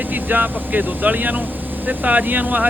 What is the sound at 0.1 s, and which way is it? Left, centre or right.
Speech, right.